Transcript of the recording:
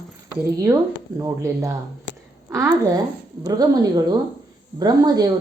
ತಿರುಗಿಯೂ ನೋಡಲಿಲ್ಲ. ಆಗ ಭೃಗುಮುನಿಗಳು ಬ್ರಹ್ಮದೇವರು.